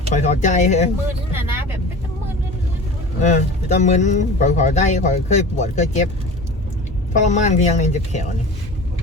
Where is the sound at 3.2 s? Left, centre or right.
Left.